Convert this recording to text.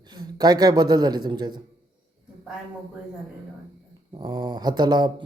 काय काय बदल झाले तुमच्या इथं? पाय मोकळे झालेले वाटतात. हाताला.